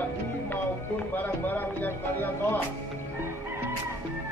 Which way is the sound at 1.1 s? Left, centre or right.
Left.